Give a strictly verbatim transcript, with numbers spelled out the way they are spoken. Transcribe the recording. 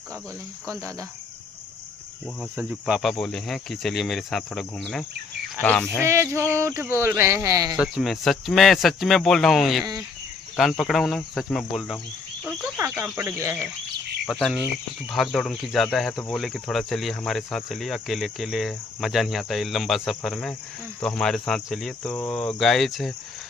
क्या बोले? कौन दादा? वहाँ संजू पापा बोले हैं कि चलिए मेरे साथ थोड़ा घूमने, काम है। ऐसे झूठ बोल रहे हैं। सच में सच में सच में बोल रहा हूँ, ये कान पकड़ा हूँ ना, सच में बोल रहा हूँ। उनको कहाँ काम पड़ गया है? पता नहीं, भाग दौड़ उनकी ज़्यादा है, तो बोले कि थोड़ा चलिए हमारे साथ चलिए, अकेले अकेले मज़ा नहीं आता है लंबा सफ़र में, तो हमारे साथ चलिए। तो गाइस।